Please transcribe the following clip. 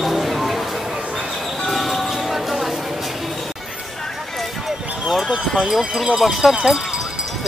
Bu arada kanyon turuna başlarken